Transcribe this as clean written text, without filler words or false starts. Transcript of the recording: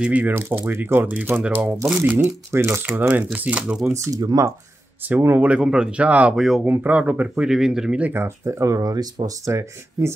Rivivere un po' quei ricordi di quando eravamo bambini, quello assolutamente sì, lo consiglio, ma se uno vuole comprare, dice: ah, voglio comprarlo per poi rivendermi le carte, allora la risposta è: mi sa.